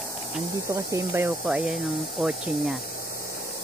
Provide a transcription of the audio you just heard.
Andito kasi yung bayo ko, ayan ang kotse niya.